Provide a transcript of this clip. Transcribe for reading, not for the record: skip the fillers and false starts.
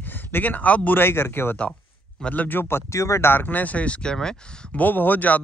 लेकिन अब बुराई करके बताओ, मतलब जो पत्तियों पे डार्कनेस है इसके में वो बहुत ज़्यादा।